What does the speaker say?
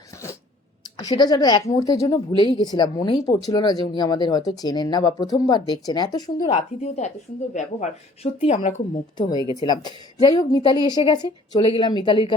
সেটা যেন এক মুহূর্তের জন্য ভুলেই গেছিলাম, মনেই পড়ছিল না যে উনি আমাদের হয়তো চেনেন না বা প্রথমবার দেখছেন। এত সুন্দর আতিথেয়তা, এত সুন্দর ব্যবহার, সত্যিই আমরা খুব মুগ্ধ হয়ে গেছিলাম। যাই হোক, মিতালি এসে গেছে, চলে গেলাম মিতালির কাছে।